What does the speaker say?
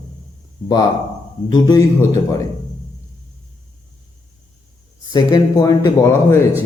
বা দুটোই হতে পারে। সেকেন্ড পয়েন্টে বলা হয়েছে।